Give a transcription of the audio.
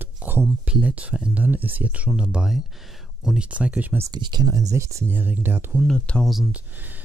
Komplett verändern, ist jetzt schon dabei. Und ich zeige euch mal, ich kenne einen 16-Jährigen, der hat 100.000.